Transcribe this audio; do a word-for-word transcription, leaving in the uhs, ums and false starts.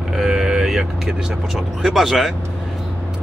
jak kiedyś na początku. Chyba że